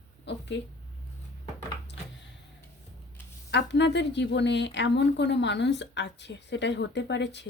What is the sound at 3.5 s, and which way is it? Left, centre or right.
A woman's voice, left.